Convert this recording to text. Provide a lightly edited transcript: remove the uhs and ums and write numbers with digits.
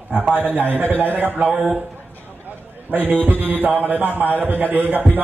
ป้ายมันใหญ่ไม่เป็นไรนะครับเรา ไม่มีพิธีรีตองอะไรมากมายเราเป็นกันเองครับพี่น้อง